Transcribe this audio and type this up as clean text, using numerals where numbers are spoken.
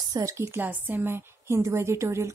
Sir की class से मैं हिंदू एडिटोरियल।